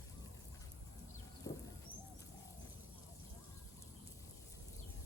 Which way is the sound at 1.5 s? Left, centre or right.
Centre.